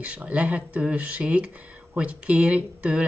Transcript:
is a lehetőség, hogy kérj tőle.